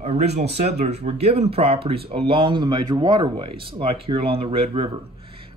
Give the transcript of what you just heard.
Original settlers were given properties along the major waterways, like here along the Red River.